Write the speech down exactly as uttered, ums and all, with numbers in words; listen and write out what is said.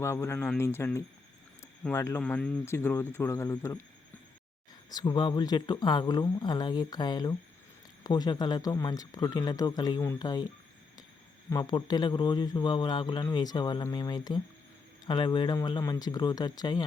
సుబాబులను అందించండి. వాటిలో మంచి గ్రోత్ చూడగలుగుతారు. సుబాబుల్ చెట్టు ఆకులు అలాగే కాయలు పోషకాలతో మంచి ప్రోటీన్లతో కలిగి ఉంటాయి. మా పొట్టేలకు రోజు సుబాబుల్ ఆకులను వేసేవాళ్ళం మేమైతే. అలా వేయడం వల్ల మంచి గ్రోత్ వచ్చాయి.